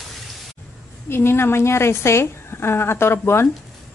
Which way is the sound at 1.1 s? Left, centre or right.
Left.